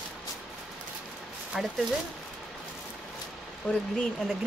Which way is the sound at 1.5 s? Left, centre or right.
Centre.